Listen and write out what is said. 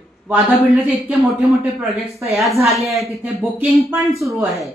वादा बिल्डरचे इतके मोठे मोठे प्रोजेक्ट तयार झाले आहेत, तिथे बुकिंग पण सुरू आहे.